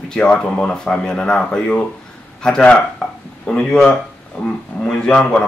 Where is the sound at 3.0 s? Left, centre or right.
Centre.